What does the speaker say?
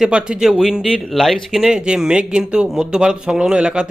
দেখতে পাচ্ছি যে উইন্ডির লাইভ স্ক্রিনে যে মেঘ কিন্তু মধ্য ভারত সংলগ্ন এলাকাতে।